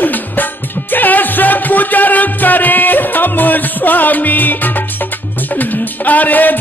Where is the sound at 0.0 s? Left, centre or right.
Left.